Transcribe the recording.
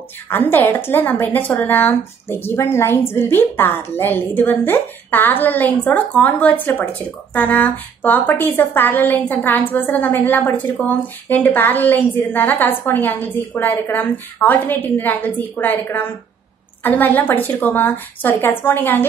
அந்த இடத்துல நம்ம என்ன சொல்லலாம்? The given lines will be parallel. இது வந்து parallel லைன்ஸோட கான்வர்ட்ஸில் படிச்சிருக்கோம் தானா? Properties of parallel lines and டிரான்ஸ்வர்ஸில் நம்ம என்னெல்லாம் படிச்சிருக்கோம்? ரெண்டு parallel lines இருந்தானா கரஸ்பாண்டிங் ஆங்கிள்ஸ் ஈக்குவலாக இருக்கணும், ஆல்டர்னேட்டிவ் ஆங்கிள்ஸ் ஈக்குவலாக இருக்கணும், அது மாதிரிலாம் படிச்சிருக்கோமா? Sorry, corresponding angle.